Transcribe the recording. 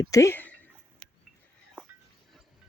Ти.